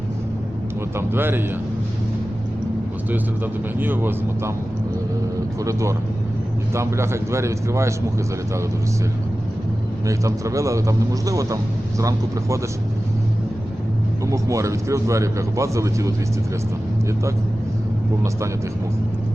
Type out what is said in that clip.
От там двері є. Бо з тої сторони, там, де ми гній вивозимо, там коридор. І там, бляха, як двері відкриваєш, мухи залітали дуже сильно. Ми їх там травили, але там неможливо, там зранку приходиш, ну, мух море, відкрив двері, бляха, бац, залетіло 200-300. І так повна стання тих мух.